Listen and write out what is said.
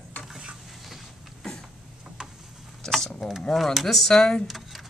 Just a little more on this side.